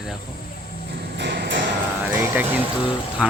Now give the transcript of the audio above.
দেখো, আর এইটা কিন্তু থানা।